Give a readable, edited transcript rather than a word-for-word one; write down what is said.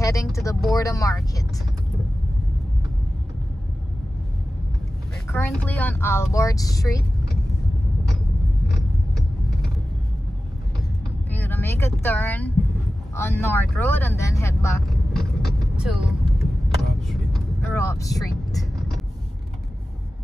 Heading to the Bourda Market. We're currently on Albert Street. We're gonna make a turn on North Road and then head back to Robb Street. Robb Street.